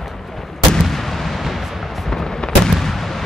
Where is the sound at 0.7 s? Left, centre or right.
Centre.